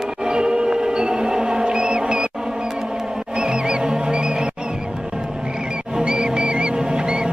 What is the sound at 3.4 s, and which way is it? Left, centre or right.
Music, right.